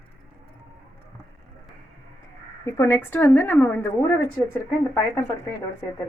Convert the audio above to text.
இப்போ நெக்ஸ்ட் வந்து நம்ம இந்த ஊற வச்சு வச்சுருக்க இந்த பயத்தம்பருப்பையும் இதோட சேர்த்துடலாம்.